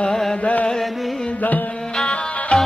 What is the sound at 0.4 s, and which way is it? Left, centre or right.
Music, left.